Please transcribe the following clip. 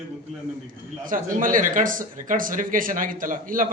ಗೊತ್ತಿಲ್ಲ ನಮಗೆ. ಇಲ್ಲ. ಸರ್, ನಿಮ್ಮಲ್ಲಿ ರೆಕಾರ್ಡ್ಸ್ ವೆರಿಫಿಕೇಶನ್ ಆಗಿತ್ತಲ್ಲ? ಇಲ್ಲಪ್ಪ.